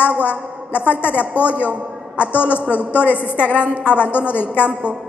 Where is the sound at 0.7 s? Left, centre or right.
Left.